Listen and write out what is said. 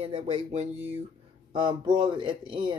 That way when you broil it at the end.